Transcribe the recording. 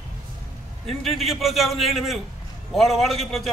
ఇంటింటికి ప్రచారం చేయండి, మీరు వాడవాడికి ప్రచారం.